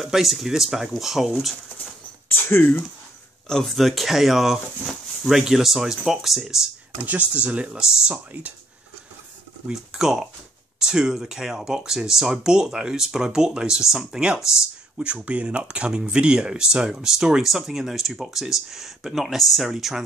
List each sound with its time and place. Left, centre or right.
0.0 s speech: centre
2.2 s a sound: left
3.4 s speech: centre
7.0 s speech: right
9.7 s speech: centre
15.1 s speech: right; by 20.0 s centre